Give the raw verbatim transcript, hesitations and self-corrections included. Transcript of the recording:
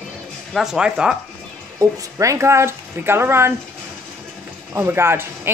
That's what I thought. Oops, rain cloud. We gotta run. Oh my god.